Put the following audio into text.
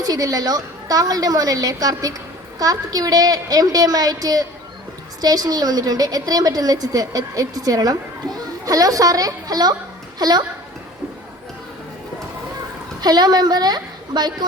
ചെയ്തില്ലല്ലോ. താങ്കളുടെ മോനല്ലേ കാർത്തിക്? കാർത്തിക് ഇവിടെ MDM ആയിട്ട് സ്റ്റേഷനിൽ വന്നിട്ടുണ്ട്. എത്രയും പെട്ടെന്ന് എത്തിച്ചേരണം. ഹലോ സാറേ, hello hello hello മെമ്പറെ, ബൈക്ക്.